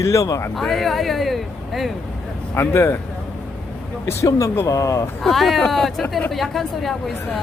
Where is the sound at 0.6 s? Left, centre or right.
Centre.